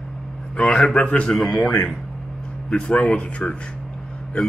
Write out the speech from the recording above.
No, I had breakfast in the morning before I went to church. And